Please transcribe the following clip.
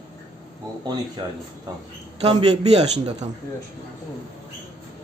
Bu 12 aylık tam. Tam bir yaşında tam. Bir yaşında.